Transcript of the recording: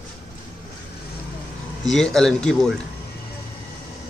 ये एलन की बोल्ट।